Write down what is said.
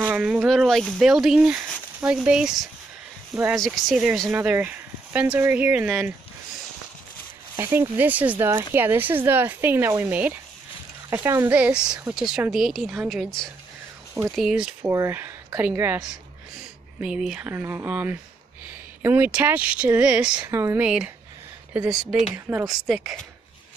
Little like building like base. But as you can see, there's another fence over here, and then I think this is the, yeah, this is the thing that we made. I found this, which is from the 1800s, what they used for cutting grass. Maybe, I don't know. And we attached this that we made to this big metal stick.